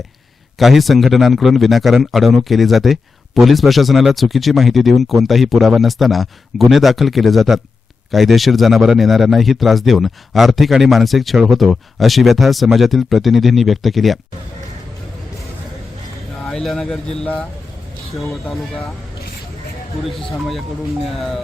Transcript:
काही संघटनांकडून विनाकारण अडवणूक केली जाते. पोलीस प्रशासनाला चुकीची माहिती देऊन कोणताही पुरावा नसताना गुन्हे दाखल केले जातात. कायदेशीर जनावरं नेणाऱ्यांनाही त्रास देऊन आर्थिक आणि मानसिक छळ होतो, अशी व्यथा समाजातील प्रतिनिधींनी व्यक्त केली आहे. अहिल्यानगर जिल्हा, शेवगाव तालुका, कुरेशी समाजाकडून.